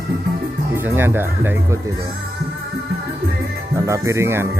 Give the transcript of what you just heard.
Dieselnya ndak ikut itu. Tanpa piringan.